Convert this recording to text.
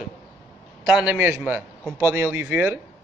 está na mesma, como podem ali ver.